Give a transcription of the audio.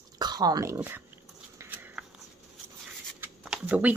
Calming. But we